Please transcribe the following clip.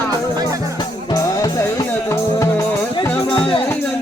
బాధైనను శ్రమైనను.